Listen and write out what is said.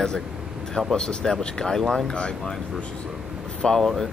To help us establish guidelines? Guidelines versus a Follow,